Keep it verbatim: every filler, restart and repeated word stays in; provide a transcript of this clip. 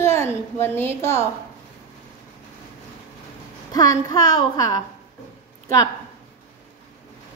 อนๆวันนี้ก็ ทานข้าวค่ะ กับ